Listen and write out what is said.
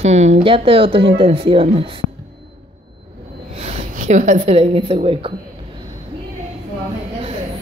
Ya te veo tus intenciones. ¿Qué vas a hacer en ese hueco? Me voy a meter, pero.